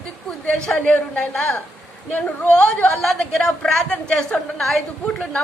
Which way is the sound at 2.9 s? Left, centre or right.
Centre.